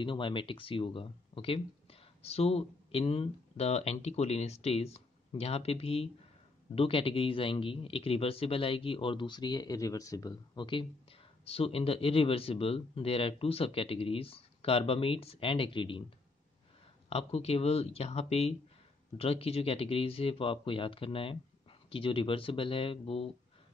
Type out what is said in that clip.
कोलिनोमाइमेटिक्स ही होगा। Okay, so in the anticholinesterase यहाँ पे भी दो कैटेगरीज आएंगी, एक रिवर्सिबल आएगी और दूसरी है irreversible. Okay, so in the irreversible there are two sub categories, carbamates and acridine. आपको केवल यहाँ पे ड्रग की जो कैटेगरीज है वो आपको याद करना है कि जो रिवर्सिबल है वो।